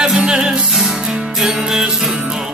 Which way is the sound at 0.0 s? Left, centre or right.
Centre.